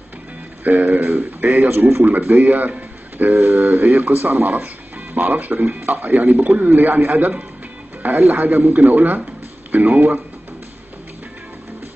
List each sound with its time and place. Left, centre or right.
0.7 s speech: right